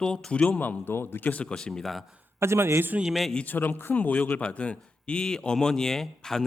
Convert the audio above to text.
또 두려운 마음도 느꼈을 것입니다. 하지만 예수님의 이처럼 큰 모욕을 받은 이 어머니의 반응.